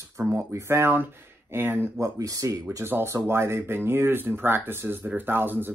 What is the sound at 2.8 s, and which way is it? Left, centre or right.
Speech, right.